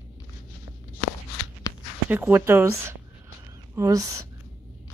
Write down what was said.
Like what those.